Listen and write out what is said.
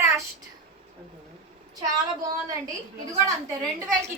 చాలా బాగుందండి. ఇది కూడా అంతే, 2000కి.